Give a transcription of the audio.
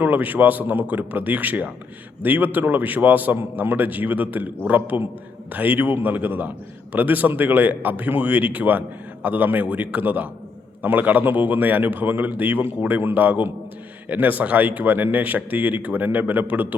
വിശ്വാസം നമുക്കൊരു പ്രതീക്ഷയാണ്. ദൈവത്തിലുള്ള വിശ്വാസം നമ്മുടെ ജീവിതത്തിൽ ഉറപ്പും ധൈര്യവും നൽകുന്നതാണ്. പ്രതിസന്ധികളെ അഭിമുഖീകരിക്കുവാൻ അത് നമ്മെ ഒരുക്കുന്നതാണ്. നമ്മൾ കടന്നു പോകുന്ന അനുഭവങ്ങളിൽ ദൈവം കൂടെ ഉണ്ടാകും. എന്നെ സഹായിക്കുവാൻ, എന്നെ ശക്തീകരിക്കുവാൻ, എന്നെ ബലപ്പെടുത്തുവാൻ.